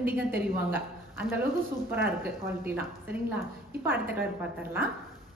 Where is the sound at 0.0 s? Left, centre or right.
Centre.